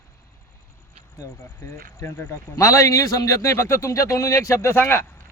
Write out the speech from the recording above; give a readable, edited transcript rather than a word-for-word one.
हे बघा, हे टेंडर डॉक्युमेंट. मला इंग्लिश समजत नाही, फक्त तुमच्या तोंडून एक शब्द सांगा.